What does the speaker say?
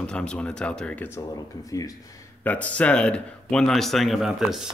Sometimes when it's out there, it gets a little confused. That said, one nice thing about this